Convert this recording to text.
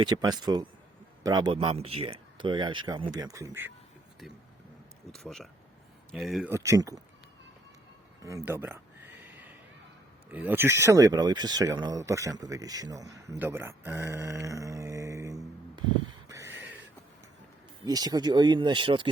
Wiecie Państwo, prawo mam gdzie. To ja już chyba mówiłem w którymś w tym utworze, odcinku. Dobra. Oczywiście szanuję prawo i przestrzegam, no to chciałem powiedzieć. No, dobra. Jeśli chodzi o inne środki